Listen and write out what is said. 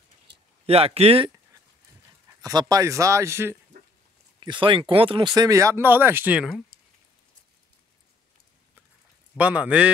E aqui, essa paisagem que só encontra no semiárido nordestino. Bananeira.